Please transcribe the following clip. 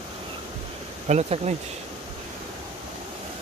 Palo chakli.